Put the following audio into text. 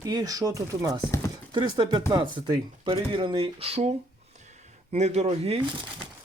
І що тут у нас? 315-й перевірений шу, недорогий.